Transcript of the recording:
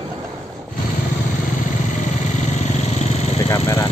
Jadi kamera.